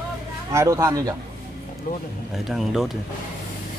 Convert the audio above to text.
Ai đốt than như nhỉ? Đấy, đang đốt rồi.